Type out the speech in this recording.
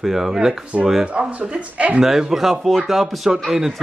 Voor jou, lekker voor je. Wat anders, want dit is echt Nee, we gaan voortaan persoon 21.